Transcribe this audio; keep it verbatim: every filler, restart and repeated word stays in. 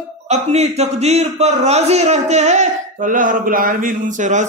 अपनी तकदीर पर राजी रहते हैं तो अल्लाह रब्बुल आलमीन उनसे राजी।